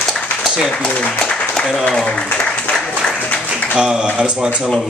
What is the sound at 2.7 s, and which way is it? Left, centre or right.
Applause, left.